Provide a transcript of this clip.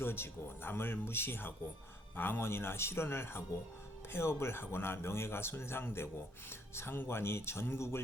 싫어지고 남을 무시하고 망언이나 실언을 하고 폐업을 하거나 명예가 손상되고 상관이 전국을.